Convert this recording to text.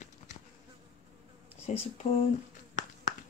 3스푼.